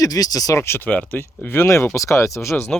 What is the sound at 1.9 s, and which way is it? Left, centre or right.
Speech, left.